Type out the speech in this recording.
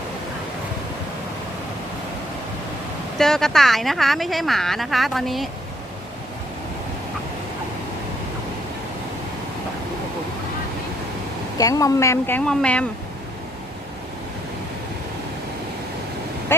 เจอกระต่ายนะคะ ไม่ใช่หมานะคะ ตอนนี้ แก๊งมอมแมม แก๊งมอมแมม